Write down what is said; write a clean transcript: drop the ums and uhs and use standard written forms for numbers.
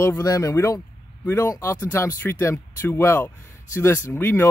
Over them, and we don't oftentimes treat them too well. See, listen, we know.